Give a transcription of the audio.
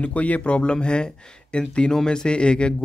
जिनको ये प्रॉब्लम है, इन तीनों में से एक एक।